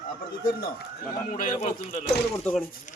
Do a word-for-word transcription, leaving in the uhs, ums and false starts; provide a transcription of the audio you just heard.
അപ്പുറത്ത് തരണോ? കൊടുത്തോ.